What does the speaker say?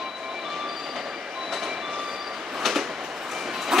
(no speech)